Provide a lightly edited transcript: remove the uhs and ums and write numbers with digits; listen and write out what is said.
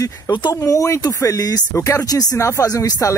Eu tô muito feliz. Eu quero te ensinar a fazer um estaleca.